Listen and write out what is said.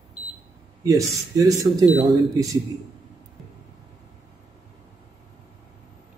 Yes, there is something wrong in PCB.